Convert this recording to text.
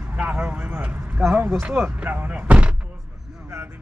Carrão, hein, mano? Carrão, gostou? Carrão não. Gostoso, mano. Cuidado, hein?